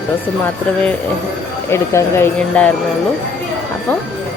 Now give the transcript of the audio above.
Photos മാത്രമേ എടുക്കാൻ കഴിഞ്ഞിട്ടുണ്ടായിരുന്നുള്ളൂ. അപ്പോൾ.